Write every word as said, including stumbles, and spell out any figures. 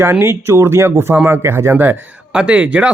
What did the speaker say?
جانی چور دیاں گپھاواں کہیا جاندا ہے اتے جیہڑا۔